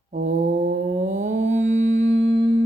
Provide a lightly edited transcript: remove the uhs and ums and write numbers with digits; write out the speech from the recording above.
ഓം.